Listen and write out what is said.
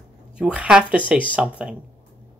You have to say something.